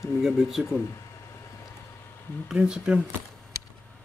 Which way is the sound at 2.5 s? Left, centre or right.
Centre.